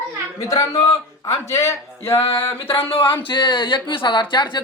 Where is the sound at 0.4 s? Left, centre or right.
Left.